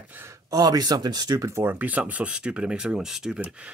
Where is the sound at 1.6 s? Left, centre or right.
Right; by 3.4 s centre.